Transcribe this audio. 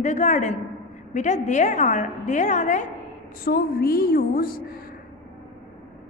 The garden. बेटा, there are है, so we use.